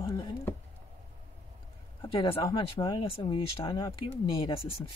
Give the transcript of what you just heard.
Wochenenden. Habt ihr das auch manchmal, dass irgendwie die Steine abgeben? Nee, das ist ein